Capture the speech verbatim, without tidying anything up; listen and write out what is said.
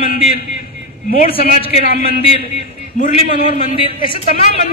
मंदिर, मोड़ समाज के राम मंदिर, मुरली मनोहर मंदिर, ऐसे तमाम मंदिर।